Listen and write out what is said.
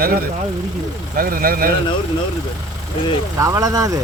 நகருது நகருது நகருது நகருது. கவலை தான் அது.